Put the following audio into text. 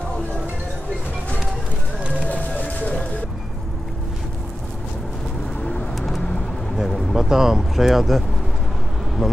Nie wiem, chyba tam przejadę. Mam